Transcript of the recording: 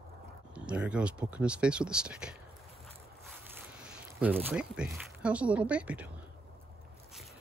There he goes, poking his face with a stick. Little baby. How's the little baby doing?